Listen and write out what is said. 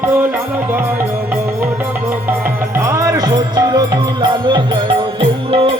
লাল জয় Gour Gopal. আর শচীর দুলাল জয় Gour.